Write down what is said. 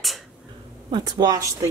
Let's wash the